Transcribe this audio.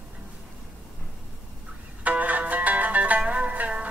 (no speech)